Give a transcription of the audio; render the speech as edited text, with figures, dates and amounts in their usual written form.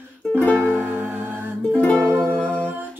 And the